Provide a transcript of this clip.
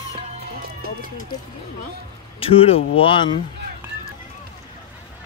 2-1.